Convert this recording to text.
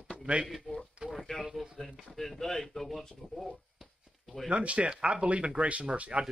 We may be more accountable than they, the ones before. You understand, I believe in grace and mercy. I do.